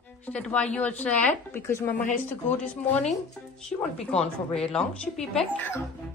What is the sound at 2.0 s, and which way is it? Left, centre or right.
Speech, left.